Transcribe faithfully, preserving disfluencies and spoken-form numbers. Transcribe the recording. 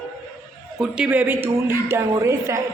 குட்டி பேபி தூங்கிட்டாங்க. ஒரே சேட்.